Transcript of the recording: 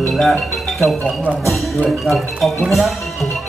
และเจ้าของรางวัลด้วยครับขอบคุณนะครับ